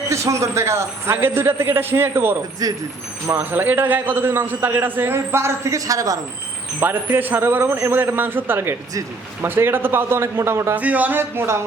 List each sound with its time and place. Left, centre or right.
0.1 s a man's voice: right
2.6 s speech: right
3.2 s a man's voice: right
6.7 s a man's voice: right
10.8 s a man's voice: centre